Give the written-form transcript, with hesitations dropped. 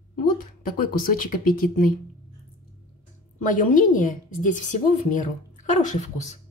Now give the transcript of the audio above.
Вот такой кусочек аппетитный. Мое мнение, здесь всего в меру. Хороший вкус.